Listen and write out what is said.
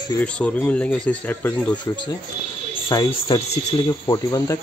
Shades और भी मिल जाएंगे। वैसे एट प्रेजेंट दो शेड्स हैं। साइज़ 36 से लेकर 41 तक।